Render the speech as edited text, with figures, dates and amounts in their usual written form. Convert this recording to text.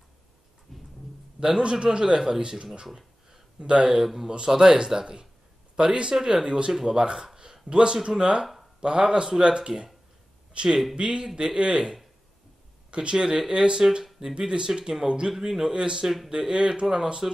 دا نور سیټونه شو، دا فرعي سیټونه شول. دا ساده یې زده کړئ. فرعي سیټ یا د یو سیټ یوه برخه. دوه سیټونه په هغه صورت کې چې B د A، که چیرې A سیټ د B د سیټ کې موجود وي، نو A سیټ د A ټول عناصر.